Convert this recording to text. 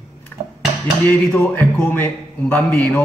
Il lievito è come un bambino.